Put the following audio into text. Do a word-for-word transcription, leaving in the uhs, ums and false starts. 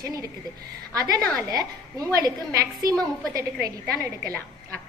இருக்குது. அதனால உங்களுக்கு மேக்சிமம் முப்பத்தெட்டு கிரெடிட் தான் எடுக்கலாம்.